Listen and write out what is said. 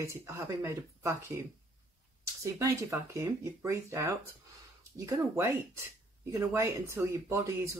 Having made a vacuum. So you've made your vacuum, you've breathed out, you're going to wait. You're going to wait until your body is